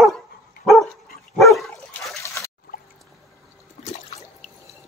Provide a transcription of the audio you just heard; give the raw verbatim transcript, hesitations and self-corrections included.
(no speech)